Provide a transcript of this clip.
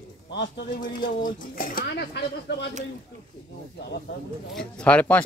5টাতে বেরিয়ে যাবো বলছি। না, 5:30 বাজবে। 5:30।